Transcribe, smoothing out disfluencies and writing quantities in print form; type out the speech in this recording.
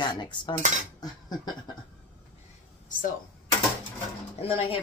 Gotten expensive. So, and then I have